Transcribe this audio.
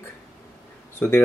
So there